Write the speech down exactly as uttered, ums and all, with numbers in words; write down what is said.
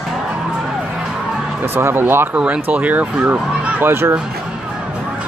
They also have a locker rental here for your pleasure.